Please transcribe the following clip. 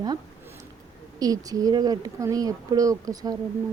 ఈ చీర కట్టుకొని ఎప్పుడో ఒక్కసారన్నా.